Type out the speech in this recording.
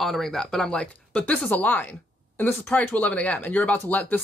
honoring that. But I'm like, but this is a line, and this is prior to 11 a.m., and you're about to let this